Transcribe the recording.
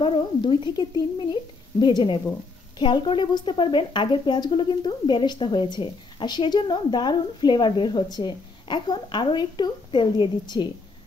আবারও 2 থেকে 3 মিনিট ভেজে নেব। খেয়াল করলে বুঝতে পারবেন আগের পেঁয়াজগুলো কিন্তু বেরেস্তা হয়েছে আর সেজন্য দারুণ ফ্লেভার বের হচ্ছে। এখন আরও একটু তেল দিয়ে দিচ্ছি।